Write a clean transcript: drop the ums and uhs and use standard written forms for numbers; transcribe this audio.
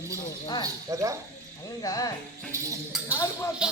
தாத்தா. அங்க. யாரு பார்த்தா?